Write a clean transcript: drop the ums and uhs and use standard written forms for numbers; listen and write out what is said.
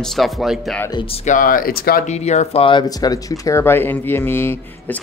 Stuff like that. It's got DDR5, it's got a 2 terabyte NVMe, it's